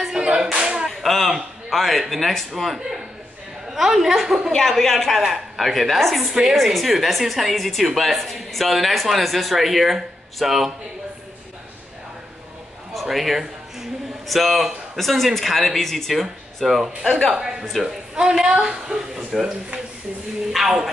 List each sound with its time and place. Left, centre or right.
0.0 s clapping: centre
0.8 s whip: centre
1.7 s a woman's voice: centre
4.5 s a woman's voice: centre
12.9 s speech: centre
17.3 s a woman's voice: centre
20.5 s a woman's voice: centre